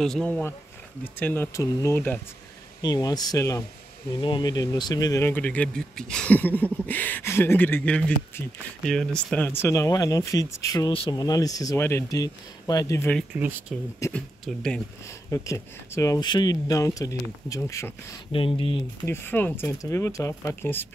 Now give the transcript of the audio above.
Does not want the tenant to know that he wants sell am. You know what I mean? They know, say maybe they're not going to get BP. They're not going to get BP. You understand? So now why I not fit through some analysis why they very close to them. Okay, so I will show you down to the junction. Then the front, and to be able to have parking space.